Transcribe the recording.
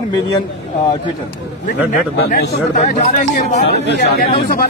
Million Twitter. लेकिन net तो बताया जा रहा है कि।